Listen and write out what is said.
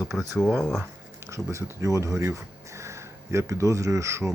Запрацювала, щоб світодіод горів. Я підозрюю, що